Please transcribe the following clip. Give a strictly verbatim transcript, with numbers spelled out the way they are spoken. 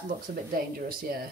Looks a bit dangerous, yeah.